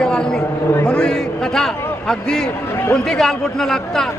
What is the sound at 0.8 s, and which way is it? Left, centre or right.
A man's voice, centre.